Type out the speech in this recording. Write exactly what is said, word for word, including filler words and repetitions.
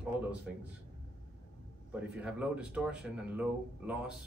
All those things. But if you have low distortion and low loss.